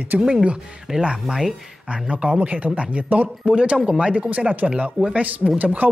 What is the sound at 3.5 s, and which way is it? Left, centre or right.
Speech, right.